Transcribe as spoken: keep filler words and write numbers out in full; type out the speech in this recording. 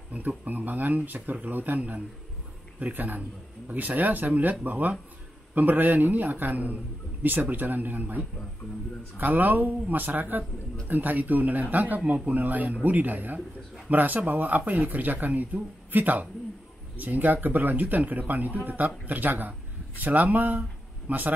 Untuk pengembangan sektor kelautan dan perikanan. Bagi saya, saya melihat bahwa pemberdayaan ini akan bisa berjalan dengan baik kalau masyarakat, entah itu nelayan tangkap maupun nelayan budidaya, merasa bahwa apa yang dikerjakan itu vital, sehingga keberlanjutan ke depan itu tetap terjaga. Selama masyarakat